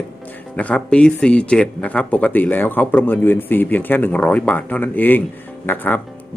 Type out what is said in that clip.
47 นะครับปี 47 นะครับปกติแล้วเขาประเมิน UNC เพียงแค่ 100 บาทเท่านั้นเองนะครับ